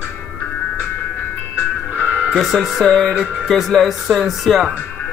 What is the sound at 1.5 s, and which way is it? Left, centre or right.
Music, left.